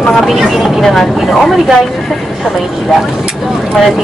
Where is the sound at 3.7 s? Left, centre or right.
Centre.